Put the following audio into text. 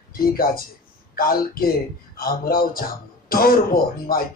ঠিক আছে, কালকে আমরাও যাব, ধরবো নিমাই।